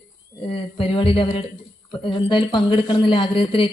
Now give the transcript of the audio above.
പരിപാടിയിൽ അവർ എന്തായാലും പങ്കെടുക്കണം എന്നുള്ള ആഗ്രഹത്തിലേക്ക്.